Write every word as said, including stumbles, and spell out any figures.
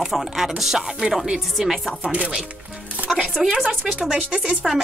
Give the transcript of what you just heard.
Phone out of the shot. We don't need to see my cell phone, do we? Okay, so here's our Squish Delish. This is from